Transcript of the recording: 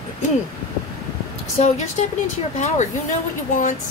So you're stepping into your power. You know what you want.